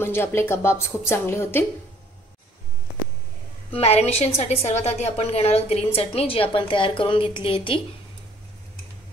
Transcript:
म्हणजे आपले कबाब्स खूप चांगले होतील. मॅरिनेशनसाठी सर्वात आधी आपण घेणार आहोत ग्रीन चटणी, जी आपण तयार करून घेतली आहे ती.